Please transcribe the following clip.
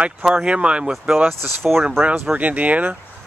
Mike Parham. I'm with Bill Estes Ford in Brownsburg, Indiana.